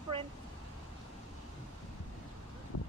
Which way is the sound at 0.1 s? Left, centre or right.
Centre.